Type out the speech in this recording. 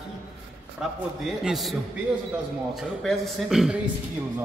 Para poder aferir o peso das motos. Aí eu peso 103 quilos, ó.